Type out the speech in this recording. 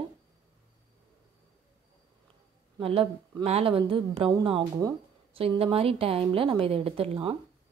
நல்லா மேலே வந்து ப்ரௌன் ஆகும். ஸோ இந்த மாதிரி டைமில் நம்ம இதை எடுத்துடலாம்.